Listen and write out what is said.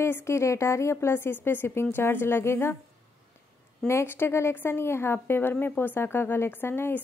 इसकी रेट आ रही है, प्लस इस पे शिपिंग चार्ज लगेगा। नेक्स्ट कलेक्शन ये हाफ पेपर में पोशाक का कलेक्शन है।